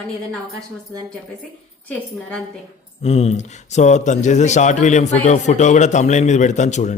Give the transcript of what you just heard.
ఏదైనా అవకాశం వస్తుందని చెప్పేసి చేస్తున్నారు అంతే. సో తను చేసే short film photo కూడా తమ్లైన్ మీద పెడతాను చూడండి.